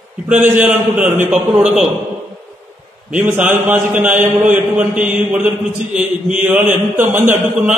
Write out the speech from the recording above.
ఇప్పుడు అదే చేయాలనుకుంటున్నారు. మీ పప్పులు ఉడకవు. మేము సామాజిక న్యాయంలో ఎటువంటి ఒడిదుడుకులు మీ వాళ్ళు ఎంతమంది అడ్డుకున్నా.